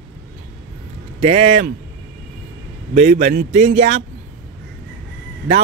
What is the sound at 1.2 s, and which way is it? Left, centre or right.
Speech, right.